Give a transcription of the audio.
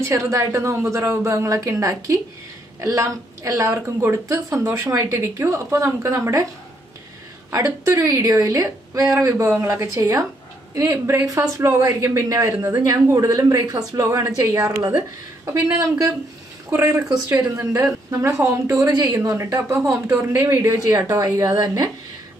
ചെറുതായിട്ട് നോമ്പുതുറ വിഭവങ്ങളൊക്കെ ഉണ്ടാക്കി എല്ലാം എല്ലാവർക്കും കൊടുത്ത് സന്തോഷമായിട്ടിരിക്കൂ. അപ്പോൾ നമുക്ക് നമ്മുടെ അടുത്തൊരു വീഡിയോയിൽ വേറെ വിഭവങ്ങളൊക്കെ ചെയ്യാം. ഇനി ബ്രേക്ക്ഫാസ്റ്റ് വ്ലോഗായിരിക്കും പിന്നെ വരുന്നത്. ഞാൻ കൂടുതലും ബ്രേക്ക്ഫാസ്റ്റ് വ്ലോഗാണ് ചെയ്യാറുള്ളത്. പിന്നെ നമുക്ക് കുറേ റിക്വസ്റ്റ് വരുന്നുണ്ട് നമ്മുടെ ഹോം ടൂർ ചെയ്യുന്നു പറഞ്ഞിട്ട്. അപ്പോൾ ഹോം ടൂറിന്റെയും വീഡിയോ ചെയ്യാം കേട്ടോ വൈകാതെ തന്നെ.